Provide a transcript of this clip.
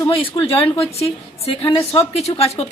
সময় school join করছি, সেখানে সব কিছু কাজ করতে।